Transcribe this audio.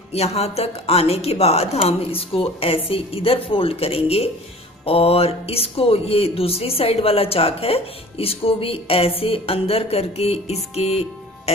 यहाँ तक आने के बाद हम इसको ऐसे इधर फोल्ड करेंगे और इसको, ये दूसरी साइड वाला चाक है, इसको भी ऐसे अंदर करके इसके।